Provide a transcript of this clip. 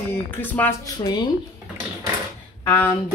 The Christmas tree and.